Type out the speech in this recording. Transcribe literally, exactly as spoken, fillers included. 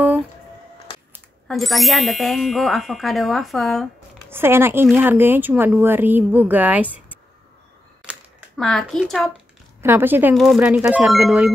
Lanjut lagi ada Tango avocado waffle. Seenak ini harganya cuma dua ribu guys. Markicop. Kenapa sih Tango berani kasih harga dua ribu?